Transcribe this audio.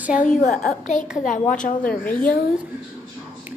Show you an update because I watch all their videos.